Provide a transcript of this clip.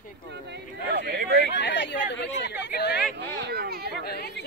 I thought you had to wait till your own.